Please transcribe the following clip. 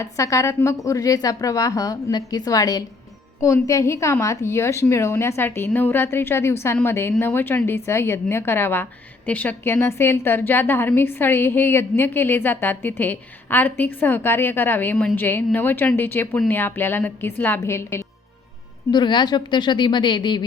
सकारात्मक ऊर्जेचा प्रवाह नक्कीच वाढेल. कोणत्याही कामात यश मिळवण्यासाठी नवरात्रीच्या दिवसांमध्ये नवचंडीचा यज्ञ करावा. ते शक्य नसेल तर ज्या धार्मिक स्थळी हे यज्ञ केले जातात तिथे आर्थिक सहकार्य करावे, म्हणजे नवचंडीचे पुण्य आपल्याला नक्कीच लाभेल. दुर्गा सप्तशतीमध्ये देवी.